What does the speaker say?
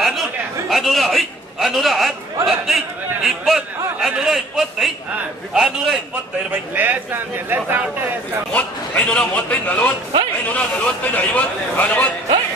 600, 605, 606, 15, 20, 625, 625 ರೂಪಾಯಿ. 30, 535, 40, 545, 50, 60.